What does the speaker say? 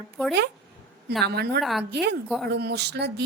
তারপরে নামানোর আগে গরম মশলা দিয়ে।